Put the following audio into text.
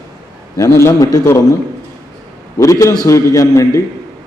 ഞാനെല്ലാം വെട്ടി തുറന്ന് ഒരിക്കലും സൂചിപ്പിക്കാൻ വേണ്ടി.